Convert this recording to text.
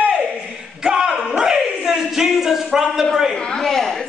Days, God raises Jesus from the grave. Yes.